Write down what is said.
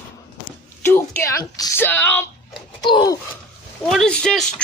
Toucan Sam! Oh, what is this?